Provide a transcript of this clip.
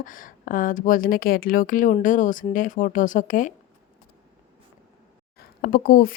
അതുപോലെ തന്നെ കാറ്റലോഗിലും ഉണ്ട് റോസിന്റെ ഫോട്ടോസൊക്കെ. അപ്പോൾ കോഫി.